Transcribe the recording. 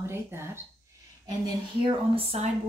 Accommodate that. And then here on the sideboard,